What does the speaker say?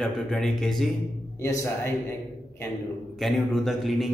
Up to 20 kg? Yes, sir, I can do. Can you do the cleaning?